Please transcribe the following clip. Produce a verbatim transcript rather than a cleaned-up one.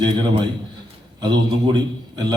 വിജയകരമായി. അത് ഒന്നും കൂടി എല്ലാ.